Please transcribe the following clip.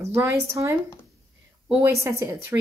Rise time, always set it at 3